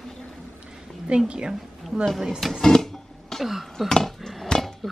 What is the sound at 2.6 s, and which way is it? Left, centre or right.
Music, centre.